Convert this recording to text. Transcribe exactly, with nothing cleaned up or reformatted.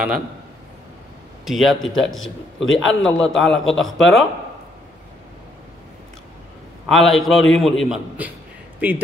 Dia tidak disebut. Li'anna Allah Ta'ala qad akhbara ala iqrarihimul iman. Tidak.